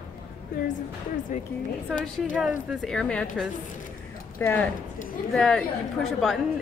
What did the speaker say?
There's Vicky. So she has this air mattress that you push a button.